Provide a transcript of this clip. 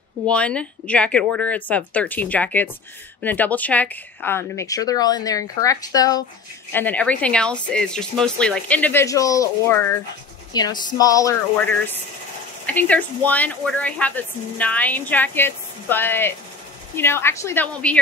One jacket order. It's of 13 jackets. I'm going to double check to make sure they're all in there and correct though. And then everything else is just mostly like individual or, you know, smaller orders. I think there's one order I have that's 9 jackets, but you know, actually that won't be here.